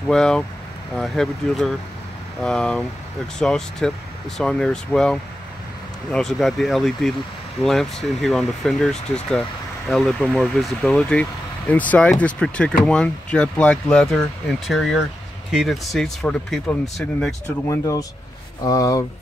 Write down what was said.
Well. Heavy duty exhaust tip is on there as well. I also got the LED lamps in here on the fenders just to add a little bit more visibility. Inside this particular one, jet black leather interior, heated seats for the people and sitting next to the windows.